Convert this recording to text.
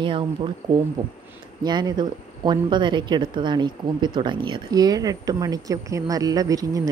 ആകുമ്പോൾ കൂമ്പും. ഞാനിത് 9:30 എടുത്തതാണ് ഈ കൂമ്പി തുടങ്ങിയത്. 7-8 മണിക്കൊക്കെ നല്ല വിരിഞ്ഞ്.